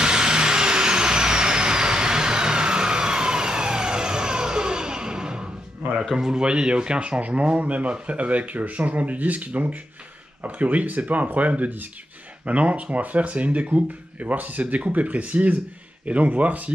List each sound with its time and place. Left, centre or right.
0.0 s vehicle: right
6.1 s speech: centre; by 14.3 s right
14.3 s speech: right